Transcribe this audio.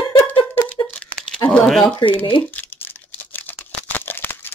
I love Alcremie.